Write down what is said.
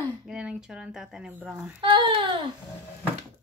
Ganyan ang itsura ng tatay ni Brown.